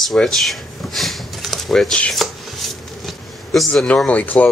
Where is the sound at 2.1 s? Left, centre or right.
Centre.